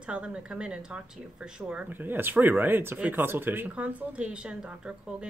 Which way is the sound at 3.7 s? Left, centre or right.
Centre.